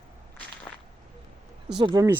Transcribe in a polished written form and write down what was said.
Зо 2 місяці.